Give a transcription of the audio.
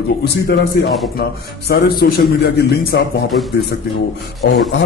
तो उसी तरह से आप अपना सारे सोशल मीडिया के लिंक्स आप वहां पर दे सकते हो। और।